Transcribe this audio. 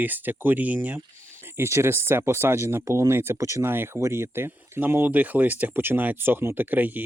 Листя, коріння. І через це посаджена полуниця починає хворіти. На молодих листях починають сохнути краї.